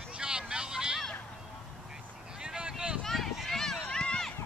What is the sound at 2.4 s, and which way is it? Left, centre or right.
Vehicle, centre.